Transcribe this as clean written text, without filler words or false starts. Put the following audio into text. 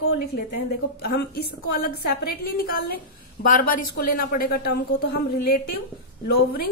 को लिख लेते हैं। देखो हम इसको अलग सेपरेटली निकाल लें, बार बार इसको लेना पड़ेगा टर्म को, तो हम रिलेटिव लोअरिंग।